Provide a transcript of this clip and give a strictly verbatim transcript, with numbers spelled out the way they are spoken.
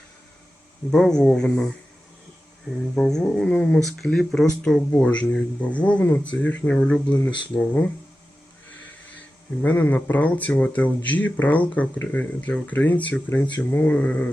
Бавовна. Бавовну москалі просто обожнюють. Бавовну — це їхнє улюблене слово. І в мене на пралці от L G, пралка для українців, українців мовою.